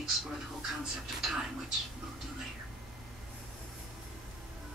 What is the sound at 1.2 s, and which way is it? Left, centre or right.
Speech, centre.